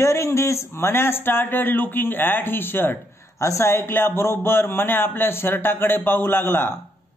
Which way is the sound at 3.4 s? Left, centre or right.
Left.